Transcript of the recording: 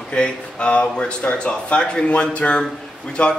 Okay, where it starts off. Factoring one term, we talked.